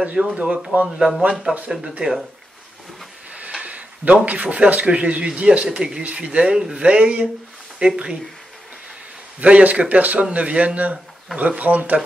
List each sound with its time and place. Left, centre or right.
0.0 s speech: right
0.8 s speech: centre
3.6 s a sound: right
4.3 s speech: right
5.7 s speech: centre
9.4 s speech: right